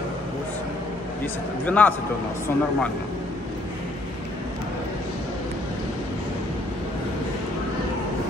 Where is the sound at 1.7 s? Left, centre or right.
Centre.